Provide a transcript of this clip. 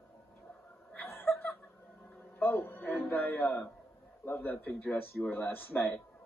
Oh, and I love that pink dress you wore last night.